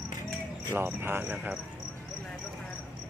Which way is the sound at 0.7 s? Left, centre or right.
Right.